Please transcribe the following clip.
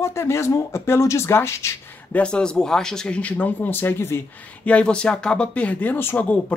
Ou até mesmo pelo desgaste dessas borrachas que a gente não consegue ver. E aí você acaba perdendo sua GoPro.